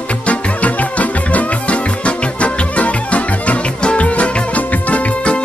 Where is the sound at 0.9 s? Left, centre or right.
Left.